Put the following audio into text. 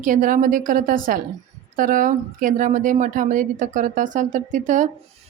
केंद्रामध्ये करत असाल तर केंद्रामध्ये, मठामध्ये तिथं करत असाल तर तिथं.